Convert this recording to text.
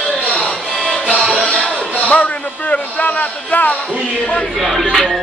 Murder in the building, dollar after dollar.